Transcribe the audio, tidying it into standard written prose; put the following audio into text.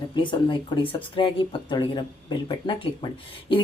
Please ಒಂದು like ಕೊಡಿ, subscribe ಆಗಿ ಪಕ್ಕದೊಳಗಿರೋ ಬೆಲ್ ಬಟನ್ನ ಕ್ಲಿಕ್ ಮಾಡಿ. ಇದು.